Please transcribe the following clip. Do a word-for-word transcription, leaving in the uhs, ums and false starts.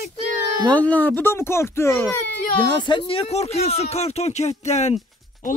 Vallahi bu da mı korktu? Evet ya. Ya sen niye korkuyorsun Karton Cat'ten?